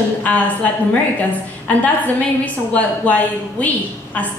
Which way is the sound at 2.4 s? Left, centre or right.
Centre.